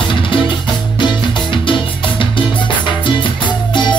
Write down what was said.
(no speech)